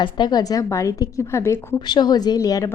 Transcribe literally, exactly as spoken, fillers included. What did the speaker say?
খাস্তা গজা বাড়িতে কিভাবে খুব সহজে লেয়ার।